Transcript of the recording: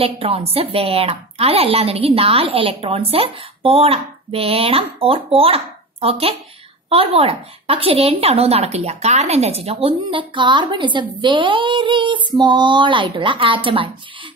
Electrons വേണം. അതല്ലാന്നുണ്ടെങ്കിൽ 4 electrons പോണം, വേണം ഓർ പോണം. ഓക്കെ, ഓർ പോണം. പക്ഷെ രണ്ടെണ്ണവും നടക്കില്ല. കാരണം എന്താ വെച്ച് കഴിഞ്ഞാൽ, ഒന്ന്, carbon is a very small ആയിട്ടുള്ള ആറ്റമാണ്.